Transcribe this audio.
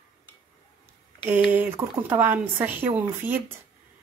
الكركم طبعا صحي ومفيد.